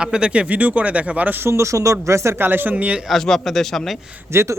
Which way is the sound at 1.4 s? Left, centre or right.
Right.